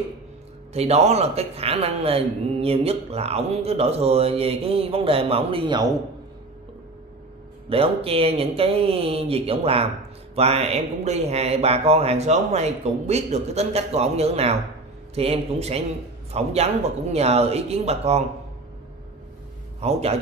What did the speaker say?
Thì đó là cái khả năng là nhiều nhất là ổng cứ đổ thừa về cái vấn đề mà ổng đi nhậu để ổng che những cái việc ổng làm. Và em cũng đi bà con hàng xóm này cũng biết được cái tính cách của ổng như thế nào, thì em cũng sẽ phỏng vấn và cũng nhờ ý kiến bà con hỗ trợ.